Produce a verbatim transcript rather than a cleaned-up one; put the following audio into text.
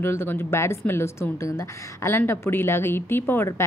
రోజులతో కొంచెం bad smell వస్తూ ఉంటుంది కదా, అలాంటప్పుడు ఇలాగ ఈ టీ పౌడర్.